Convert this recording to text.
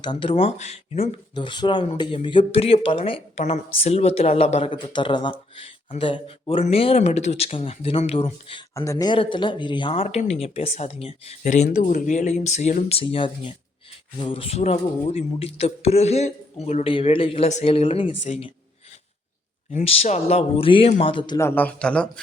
தந்துடுவான். இன்னும் இந்த ஒரு சூறாவினுடைய மிகப்பெரிய பலனே பணம், செல்வத்தில் அல்லாஹ் பரக்கத்தை தர்றதான். அந்த ஒரு நேரம் எடுத்து வச்சுக்கோங்க தினம்தோறும். அந்த நேரத்தில் வேறு யார்கிட்டையும் நீங்கள் பேசாதீங்க, வேறு எந்த ஒரு வேலையும் செயலும் செய்யாதீங்க. இந்த ஒரு சூறாவை ஓதி முடித்த பிறகு உங்களுடைய வேலைகளை செயல்களை நீங்கள் செய்யுங்க. இன்ஷா அல்லாஹ் ஒரே மாதத்தில் அல்லாஹ் தாலா.